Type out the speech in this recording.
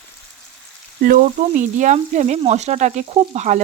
Low to medium ফ্লেমে মশলাটাকে খুব ভালো।